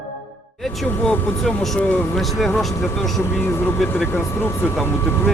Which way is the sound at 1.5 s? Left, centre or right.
Centre.